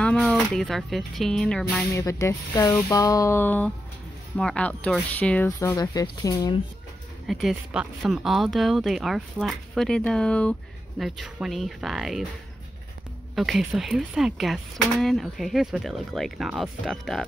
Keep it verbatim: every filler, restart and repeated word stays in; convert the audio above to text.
These are fifteen. Remind me of a disco ball. More outdoor shoes. Those are fifteen. I did spot some Aldo. They are flat-footed though. They're twenty-five. Okay, so here's that Guess one. Okay, here's what they look like. Not all scuffed up.